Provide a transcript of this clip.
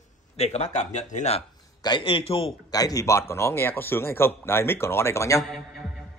Để các bác cảm nhận thấy là cái echo, cái reverb của nó nghe có sướng hay không. Đây, mic của nó đây các bác nhá.